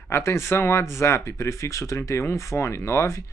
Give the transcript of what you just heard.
Atenção WhatsApp, prefixo 31, fone 9.